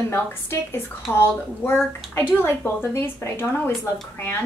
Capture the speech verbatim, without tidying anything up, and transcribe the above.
The Milk Stick is called Work. I do like both of these, but I don't always love crayons.